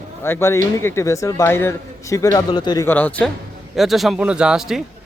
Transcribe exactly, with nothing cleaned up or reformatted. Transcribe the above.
একবারে ইউনিক একটি ভেসেল, বাইরের শিপের আদলে তৈরি করা হচ্ছে। এ হচ্ছে সম্পূর্ণ জাহাজটি।